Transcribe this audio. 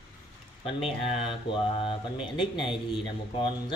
Con mẹ của con mẹ Nick này thì là một con rất.